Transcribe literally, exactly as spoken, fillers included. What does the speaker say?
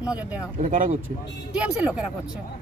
নজর দেওয়া হোক। এটা কারা করছে? টিএমসি লোকেরা করছে।